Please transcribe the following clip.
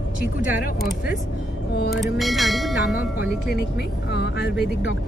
चीकू जा रहा है ऑफिस और मैं जा रही हूँ लामा पॉलीक्लिनिक में, आयुर्वेदिक डॉक्टर।